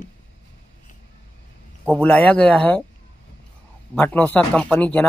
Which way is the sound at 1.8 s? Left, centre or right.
Centre.